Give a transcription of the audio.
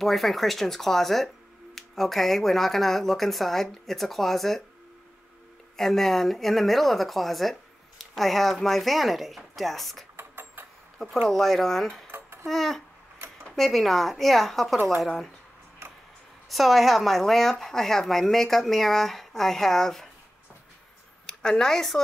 Boyfriend Christian's closet. Okay, we're not going to look inside. It's a closet. And then in the middle of the closet, I have my vanity desk. I'll put a light on. Maybe not. Yeah, I'll put a light on. So I have my lamp, I have my makeup mirror, I have a nice